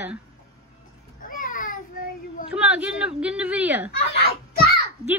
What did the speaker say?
Come on, get in the video. Oh my God! Get